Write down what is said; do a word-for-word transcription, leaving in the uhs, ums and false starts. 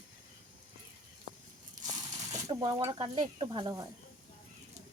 একটু বড় বড় কাটলে একটু ভালো হয়।